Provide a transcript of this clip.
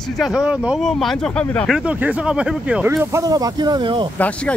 진짜 저는 너무 만족합니다. 그래도 계속 한번 해볼게요. 여기도 파도가 맞긴 하네요. 낚시가.